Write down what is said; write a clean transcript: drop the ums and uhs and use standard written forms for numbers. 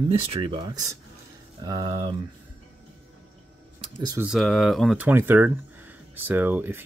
Mystery box. This was on the 23rd, so if